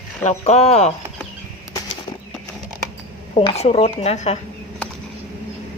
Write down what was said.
แล้วก็ ผงชูรสนะคะ